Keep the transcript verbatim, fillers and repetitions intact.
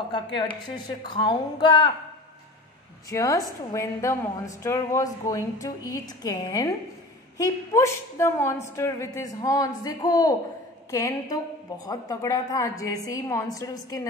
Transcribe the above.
पका के अच्छे से खाऊंगा। Just when the monster was going to eat Ken, he pushed the monster with his horns. देखो, केन तो बहुत तगड़ा था, जैसे ही मॉन्स्टर उसके।